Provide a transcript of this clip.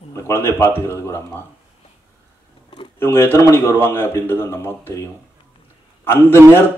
அந்த குழந்தைய பார்த்துக்கிறதுக்கு ஒரு அம்மா. இவங்க எத்தனை மணிக்கு வருவாங்க அப்படின்றது அந்த அம்மாவுக்கு தெரியும். அந்த நேரத்தில்.